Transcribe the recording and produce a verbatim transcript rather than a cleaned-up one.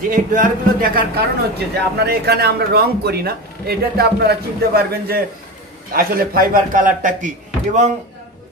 এই ড্রয়ারগুলো দেখার কারণ হচ্ছে যে আপনারা এখানে আমরা রং করি না, এটাতে আপনারা চিনতে পারবেন যে আসলে ফাইবার কালারটা কি। এবং